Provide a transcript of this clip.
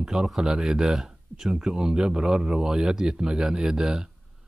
Inkor qilar edi, chunki unga biror rivoyat yetmagan edi.